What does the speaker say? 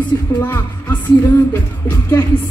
Circular, a ciranda, o que quer que